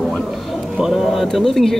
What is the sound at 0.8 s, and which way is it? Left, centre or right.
Speech, centre.